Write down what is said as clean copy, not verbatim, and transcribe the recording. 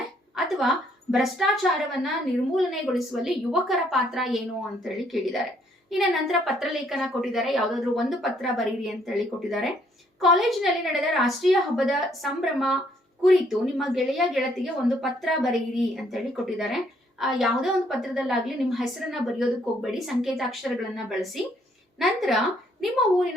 ಅಥವಾ ಭ್ರಷ್ಟಾಚಾರವನ್ನ ನಿರ್ಮೂಲನೆಗೊಳಿಸುವಲ್ಲಿ ಯುವಕರ ಪಾತ್ರ ಏನು ಅಂತ ಹೇಳಿ ಕೇಳಿದ್ದಾರೆ. ಇನ್ನು ನಂತರ ಪತ್ರಲೇಖನ ಕೊಟ್ಟಿದ್ದಾರೆ, ಯಾವ್ದಾದ್ರು ಒಂದು ಪತ್ರ ಬರೀರಿ ಅಂತ ಹೇಳಿ ಕೊಟ್ಟಿದ್ದಾರೆ. ಕಾಲೇಜಿನಲ್ಲಿ ನಡೆದ ರಾಷ್ಟ್ರೀಯ ಹಬ್ಬದ ಸಂಭ್ರಮ ಕುರಿತು ನಿಮ್ಮ ಗೆಳೆಯ ಗೆಳತಿಗೆ ಒಂದು ಪತ್ರ ಬರೆಯಿರಿ ಅಂತ ಹೇಳಿ ಕೊಟ್ಟಿದ್ದಾರೆ. ಯಾವುದೇ ಒಂದು ಪತ್ರದಲ್ಲಾಗ್ಲಿ ನಿಮ್ಮ ಹೆಸರನ್ನ ಬರೆಯೋದಕ್ಕೆ ಹೋಗ್ಬೇಡಿ, ಸಂಕೇತಾಕ್ಷರಗಳನ್ನ ಬಳಸಿ. ನಂತರ ನಿಮ್ಮ ಊರಿನ